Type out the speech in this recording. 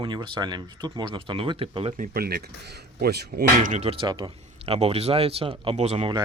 Універсальним. Тут можна встановити пелетний пальник. Ось у нижню дверцяту або врізається, або замовляється.